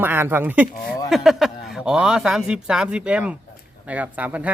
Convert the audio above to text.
มาอ่านฝั่งนี้ อ๋ออันนั้น อ๋อ 30 30 M นะครับ3,500